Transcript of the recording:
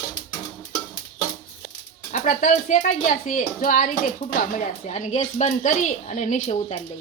આપણા તલ શેકાઈ ગયા છે. જો આ રીતે ફૂટવા મળ્યા છે અને ગેસ બંધ કરી અને નીચે ઉતારી લઈએ.